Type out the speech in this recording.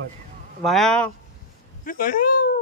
बाया.